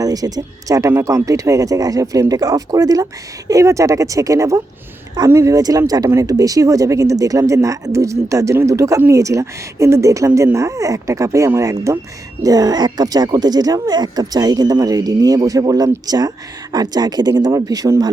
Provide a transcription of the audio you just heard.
এসেছে। চাটা আমার কমপ্লিট হয়ে গেছে, গ্যাসের ফ্লেমটাকে অফ করে দিলাম। এইবার চাটাকে ছেঁকে নেব। আমি ভেবেছিলাম চাটা মানে একটু বেশি হয়ে যাবে, কিন্তু দেখলাম যে না, তার জন্য আমি দুটো কাপ নিয়েছিলাম, কিন্তু দেখলাম যে না, একটা কাপেই আমার একদম, এক কাপ চা করতে চেয়েছিলাম, এক কাপ চাই কিন্তু আমার রেডি। নিয়ে বসে পড়লাম চা। আর চা খেতে কিন্তু আমার ভীষণ ভালো।